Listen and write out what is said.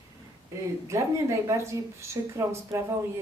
Dla mnie najbardziej przykrą sprawą